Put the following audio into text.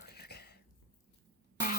이렇게.